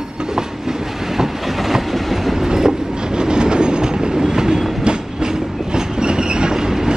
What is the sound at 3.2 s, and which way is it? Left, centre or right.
Train, right.